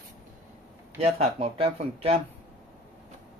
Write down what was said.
Da thật 100%.